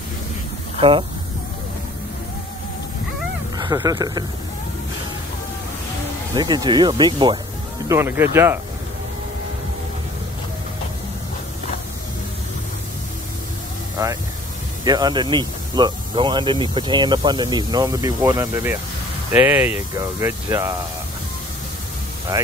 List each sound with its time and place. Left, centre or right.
0.7 s speech: centre
3.5 s speech: centre
6.3 s speech: centre
14.9 s speech: centre